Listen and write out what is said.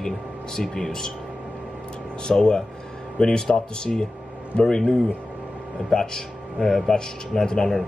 CPUs. So when you start to see very new batch 9900.